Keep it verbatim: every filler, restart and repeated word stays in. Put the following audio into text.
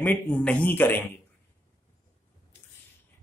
Admit नहीं करेंगे।